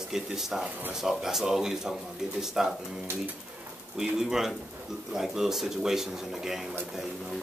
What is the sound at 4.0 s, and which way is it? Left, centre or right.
Speech, centre.